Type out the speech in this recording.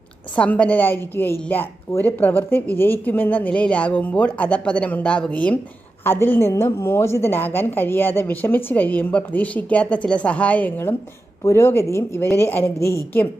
സമ്പന്നരായിരിക്കുകയില്ല. ഒരു പ്രവൃത്തി വിജയിക്കുമെന്ന നിലയിലാകുമ്പോൾ അധഃപതനമുണ്ടാവുകയും അതിൽ നിന്നും മോചിതനാകാൻ കഴിയാതെ വിഷമിച്ചു കഴിയുമ്പോൾ പ്രതീക്ഷിക്കാത്ത ചില സഹായങ്ങളും പുരോഗതിയും ഇവരെ അനുഗ്രഹിക്കും.